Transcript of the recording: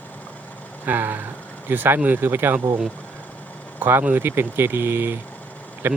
อยู่ซ้ายมือคือพระเจ้าฮะบง ขวามือที่เป็นเจดีย์